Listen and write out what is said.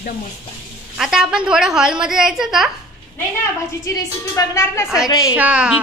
एकदम मस्त. आता आपण थोडं हॉलमध्ये जायचं का? नाही ना, भाजीची रेसिपी बघणार ना सगळे. अच्छा.